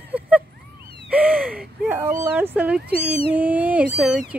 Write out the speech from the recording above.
Ya Allah, selucu ini, selucu.